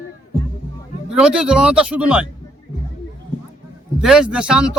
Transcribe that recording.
বিরোধী দলনেতা শুধু নয়, দেশ দেশান্তর।